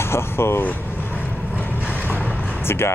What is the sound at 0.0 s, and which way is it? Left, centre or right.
Speech, left.